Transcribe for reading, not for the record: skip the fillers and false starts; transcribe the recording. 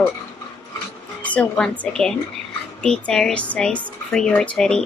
So once again, the tire size for your Twetie